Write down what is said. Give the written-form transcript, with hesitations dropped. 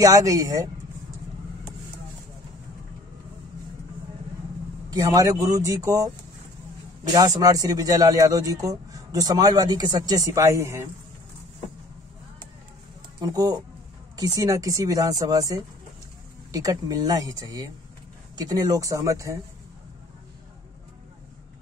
आ गई है कि हमारे गुरु जी को, विराट सम्राट श्री विजय लाल यादव जी को, जो समाजवादी के सच्चे सिपाही हैं, उनको किसी न किसी विधानसभा से टिकट मिलना ही चाहिए। कितने लोग सहमत हैं?